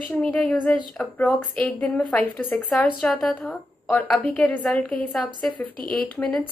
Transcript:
Social media usage approx एक दिन में 5 to 6 hours जाता था और अभी के रिजल्ट के हिसाब से 58 मिनट्स।